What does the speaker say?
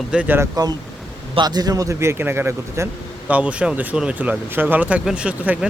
মধ্যে যারা কম বাজেটের মধ্যে বিয়ের কেনাকাটা করতে চান, তো অবশ্যই আমাদের শোরুমে চলে আসবেন। সবাই ভালো থাকবেন, সুস্থ থাকবেন।